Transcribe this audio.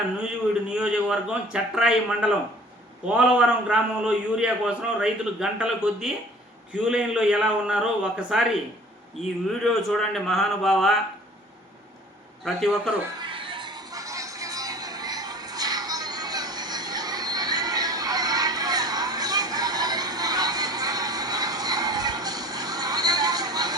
నూజివీడు నియోజకవర్గం చట్రాయి మండలం పోలవరం గ్రామంలో యూరియా కోసం రైతులు గంటల కొద్దీ క్యూ లైన్లో ఎలా ఉన్నారో ఒకసారి ఈ వీడియో చూడండి మహానుభావ. ప్రతి ఒక్కరూ.